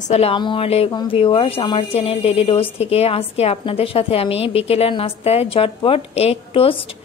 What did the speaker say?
আসসালামু আলাইকুম ভিউয়ার্স, আমার channel daily dose থেকে আজকে আপনাদের সাথে আমি বিকেলের নাস্তায় ঝটপট এগ টোস্ট।